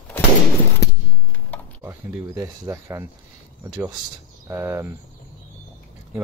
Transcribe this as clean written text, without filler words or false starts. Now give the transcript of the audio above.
What I can do with this is I can adjust the